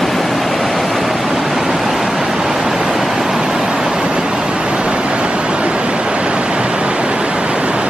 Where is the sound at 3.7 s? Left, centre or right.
Right.